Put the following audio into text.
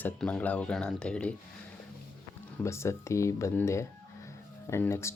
ಸತ್ಮಂಗ್ಲ ಹೋಗೋಣ ಅಂತ ಹೇಳಿ ಬಸ್ ಹತ್ತಿ ಬಂದೆ. And next.